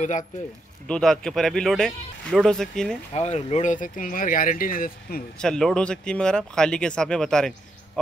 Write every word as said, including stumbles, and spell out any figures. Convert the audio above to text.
दो दांत पे। दो दांत के ऊपर अभी लोड है, लोड हो सकती है? हाँ, लोड हो सकती है मगर गारंटी नहीं दे सकता हूँ। अच्छा, लोड हो सकती है मगर आप खाली के हिसाब में बता रहे हैं।